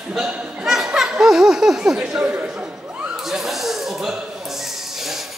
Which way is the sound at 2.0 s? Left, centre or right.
Centre.